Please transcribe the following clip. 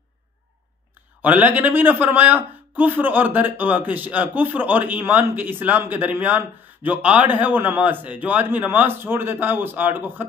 और अल्लाह के नबी ने फरमाया, कुफ्र और ईमान के, इस्लाम के दरमियान जो आड़ है वो नमाज है। जो आदमी नमाज छोड़ देता है वो उस आड़ को ख़त्म।